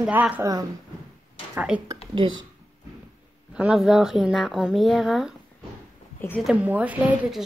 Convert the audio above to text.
Vandaag ga ik dus vanaf België naar Almere. Ik zit in Moorvliet, dit is.